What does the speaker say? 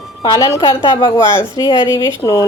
पालनकर्ता भगवान श्री हरि विष्णु.